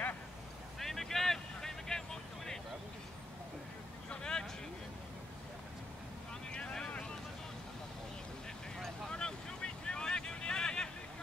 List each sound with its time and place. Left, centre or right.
0.7 s vehicle: centre
4.1 s vehicle: centre
6.5 s boat: centre
9.1 s vehicle: left